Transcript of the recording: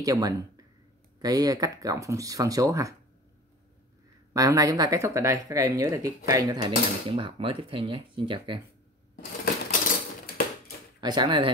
Cho mình cái cách cộng phân số ha. Bài hôm nay chúng ta kết thúc tại đây. Các em nhớ đăng ký kênh của thầy để nhận được những bài học mới tiếp theo nhé. Xin chào các em. Sáng nay thầy.